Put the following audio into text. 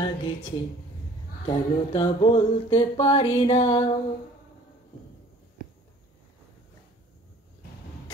লাগছে কেন তা বলতে পারি না।